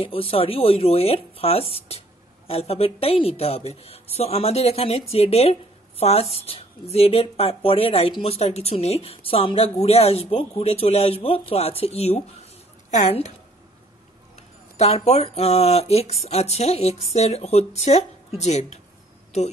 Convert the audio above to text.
Sorry, ওই rho এর first অ্যালফাবেটটাই নিতে হবে। সো আমাদের এখানে জেড এর ফার্স্ট, জেড এর পরে রাইট মোস্ট আর কিছু নেই। সো আমরা ঘুরে আসব, ঘুরে চলে আসবো। তো আছে you and তারপর এক্স আছে, এক্স এর হচ্ছে জেড। তো।